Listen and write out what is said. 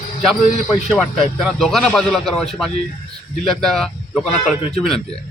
ज्या पद्धतीने पैसे वाटत आहेत त्यांना दोघांना बाजूला करावं अशी माझी जिल्ह्यातल्या लोकांना कळकळीची विनंती आहे.